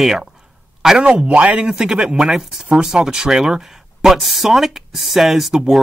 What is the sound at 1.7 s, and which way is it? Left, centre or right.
Speech, centre.